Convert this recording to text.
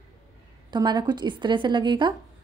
तो हमारा कुछ इस तरह से लगेगा।